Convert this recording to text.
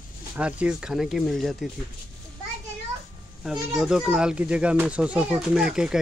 हर चीज़ खाने की मिल जाती थी। अब 2-2 कनाल की जगह में 100-100 फुट में एक एक।